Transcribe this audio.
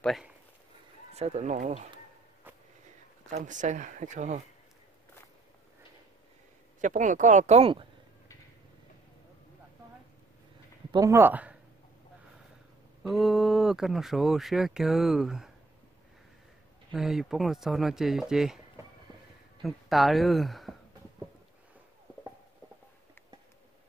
Pais saib tom no, qab mus saib tso. Cov poob lawm koj los koob? Poob los. Koj no saud siab kawg. Yus poob los txog no ces yus ces zoo tas li.